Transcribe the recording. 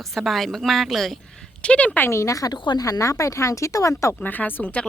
สบายมากๆเลย ที่ดินแปลงนี้นะคะ ทุกคนหันหน้าไปทางทิศตะวันตกนะคะ สูงจาก